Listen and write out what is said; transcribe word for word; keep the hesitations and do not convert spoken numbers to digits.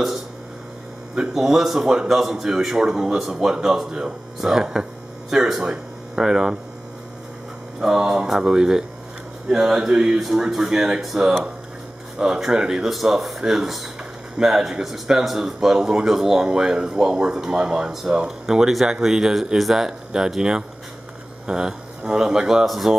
The list of what it doesn't do is shorter than the list of what it does do. So, seriously. Right on. Um, I believe it. Yeah, and I do use some Roots Organics uh, uh, Trinity. This stuff is magic. It's expensive, but a little goes a long way, and it's well worth it in my mind. So. And what exactly does is that? Uh, do you know? Uh, I don't have my glasses on.